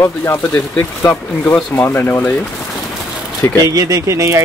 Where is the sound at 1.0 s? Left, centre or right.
Left.